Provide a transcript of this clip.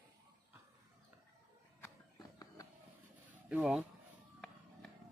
এবং।